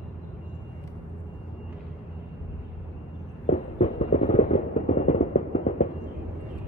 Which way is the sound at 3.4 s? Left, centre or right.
Left.